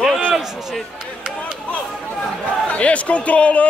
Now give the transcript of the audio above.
Eerst controle.